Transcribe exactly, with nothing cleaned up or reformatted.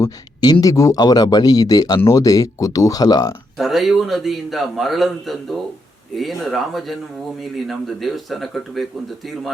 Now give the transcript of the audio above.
ಇಂದಿಗೂ ಅವರ ಬಳಿ ಇದೆ ಅನ್ನೋದೇ ಕುತೂಹಲ. ಸರಯೂ ನದಿಯಿಂದ ಮರಳನ್ನು ತಂದು ಏನು ರಾಮ ಜನ್ಮಭೂಮಿಲಿ ನಮ್ಮದು ದೇವಸ್ಥಾನ ಕಟ್ಟಬೇಕು ಅಂತ ತೀರ್ಮಾನ.